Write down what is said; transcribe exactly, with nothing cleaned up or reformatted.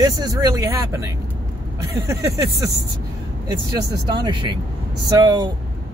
This is really happening. It's just, it's just astonishing. So.